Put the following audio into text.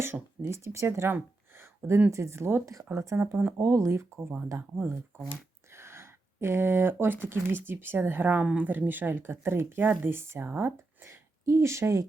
250 грам, 11 злотих, але це, напевно, оливкова. Да, оливкова. Ось такі 250 грам вермішелька 3,50. І ще.